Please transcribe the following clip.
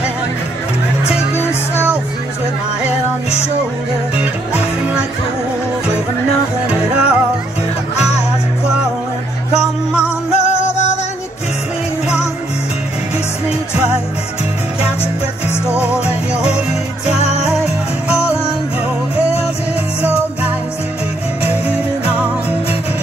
Taking selfies with my head on your shoulder, laughing like fools over nothing at all. My eyes are calling, come on over, then you kiss me once, kiss me twice. Catch a breath you stole and you hold me tight. All I know is it's so nice to be dreaming on.